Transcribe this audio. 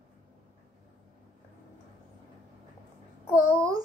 Go.